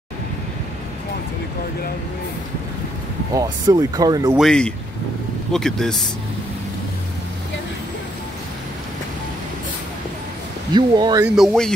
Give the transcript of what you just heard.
Come on, silly car, get out of the way. Oh, silly car in the way. Look at this. You are in the way,